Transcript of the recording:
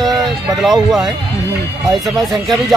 बदलाव हुआ है और इस समय संख्या भी।